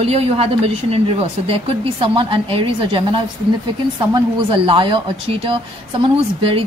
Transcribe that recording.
Earlier you had the Magician in reverse. So there could be someone, an Aries or Gemini of significance, someone who is a liar, a cheater, someone who is very,